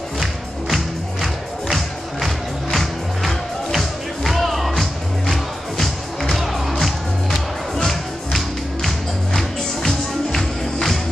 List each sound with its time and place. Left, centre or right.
0.2 s music: centre
6.3 s music: centre